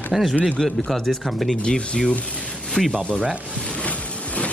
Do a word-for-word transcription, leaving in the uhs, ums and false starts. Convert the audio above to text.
And it's really good because this company gives you free bubble wrap.